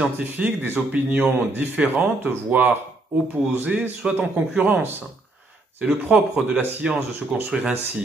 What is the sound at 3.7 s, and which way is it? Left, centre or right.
Speech, centre.